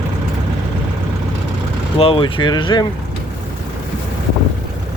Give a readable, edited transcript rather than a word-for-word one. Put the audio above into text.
Плаваючий режим.